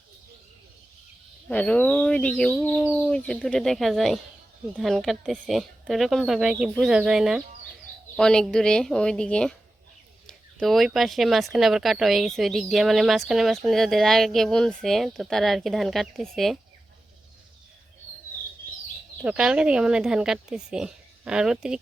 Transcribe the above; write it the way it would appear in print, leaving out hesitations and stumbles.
আর ওইদিকে ওই যে দূরে দেখা যায় ধান কাটতেছে, তো এরকমভাবে আর কি বোঝা যায় না, অনেক দূরে ওইদিকে। তো ওই পাশে মাঝখানে আবার কাটা হয়ে গেছে ওই দিক দিয়ে, মানে মাঝখানে মাঝখানে যাদের আগে বুনছে তো তারা আর কি ধান কাটতেছে। তো কালকে থেকে মনে হয় ধান কাটতেছে। আর অতিরিক্ত।